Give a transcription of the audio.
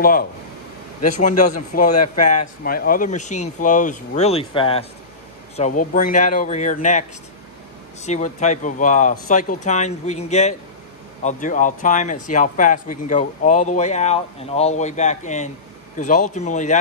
Flow. This one doesn't flow that fast. My other machine flows really fast. So we'll bring that over here next, see what type of cycle times we can get. I'll time it, see how fast we can go all the way out and all the way back in, because ultimately